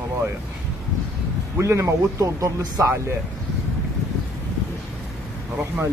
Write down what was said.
رايح، واللي أنا موتته والدور لسه عليه. رحنا.